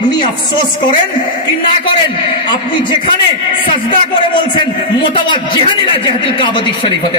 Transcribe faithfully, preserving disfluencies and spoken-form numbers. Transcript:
আপনি আফসোস করেন কি না করেন, আপনি যেখানে সাজদা করে বলছেন মোতাওয়াজ্জিহান ইলা জিহাতিল কাবাতি শরীফাতে।